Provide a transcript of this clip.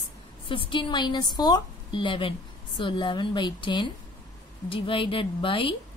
15 minus 4, 11. So 11 by 10 divided by